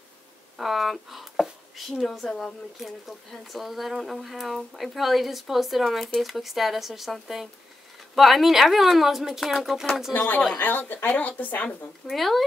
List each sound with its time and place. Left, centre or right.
0.6 s a woman's voice: centre
10.1 s speech: left
12.1 s a woman's voice: centre